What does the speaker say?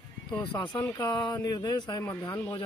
तो शासन का निर्देश है मध्यान्ह भोजन।